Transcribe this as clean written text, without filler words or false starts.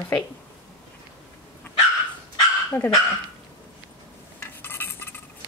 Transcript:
Perfect. Look at that.